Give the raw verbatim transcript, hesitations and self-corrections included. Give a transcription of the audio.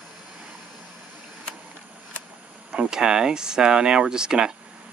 Okay, so now we're just gonna